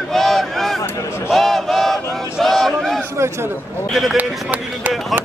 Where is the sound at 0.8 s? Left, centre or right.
Left.